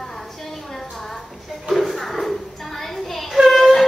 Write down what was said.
ชื่อนิวนะคะ ชื่อกุ้งค่ะ จะมาเล่นเพลง